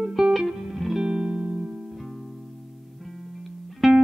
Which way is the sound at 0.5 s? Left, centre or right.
Centre.